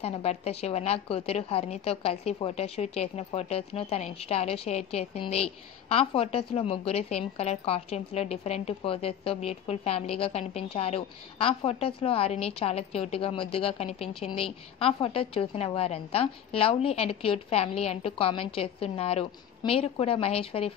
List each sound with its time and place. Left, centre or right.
0.0 s a woman's voice: left